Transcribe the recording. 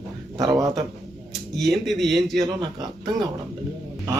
తర్వాత ఏంటి ఇది, ఏం చేయాలో నాకు అర్థం కావడం లేదు.